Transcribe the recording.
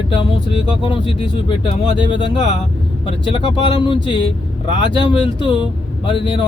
పెట్టాము, శ్రీకాకుళం సిటీ చూపెట్టాము. అదేవిధంగా మరి చిలకపాలెం నుంచి రాజాం వెళ్తూ మరి నేను